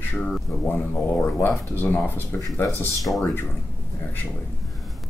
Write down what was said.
The one in the lower left is an office picture. That's a storage room, actually.